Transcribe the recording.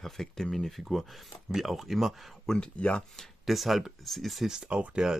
Perfekte Minifigur, wie auch immer. Und ja, deshalb ist auch der